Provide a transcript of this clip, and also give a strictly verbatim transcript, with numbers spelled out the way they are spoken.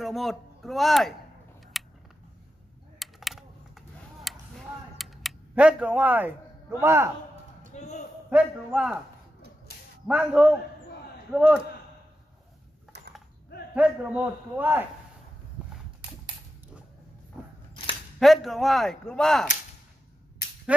Cửa một, cửa hai. Hết cửa ngoài, cửa ba. Hết cửa ba. Mang thùng, cửa một. Hết cửa một, cửa hai. Hết cửa ngoài, cửa ba.